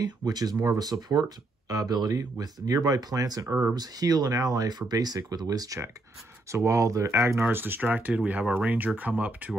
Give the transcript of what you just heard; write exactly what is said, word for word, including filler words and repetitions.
Which is more of a support ability with nearby plants and herbs, heal an ally for basic with a whiz check. So while the Agnarr is distracted, we have our ranger come up to